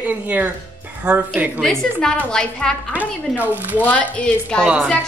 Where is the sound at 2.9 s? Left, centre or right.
Right.